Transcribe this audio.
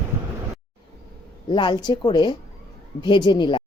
লালচে করে ভেজে নিলাম।